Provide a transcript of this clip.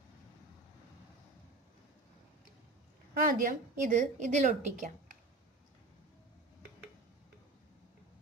ആദ്യം ഇത് ഇതിലൊട്ടിക്കാം.